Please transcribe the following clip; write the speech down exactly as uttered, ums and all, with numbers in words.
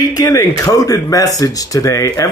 Speaking in coded message today.